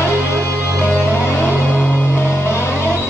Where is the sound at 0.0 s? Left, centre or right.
Left.